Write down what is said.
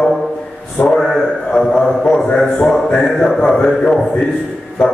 A COSERN só atende através de ofício da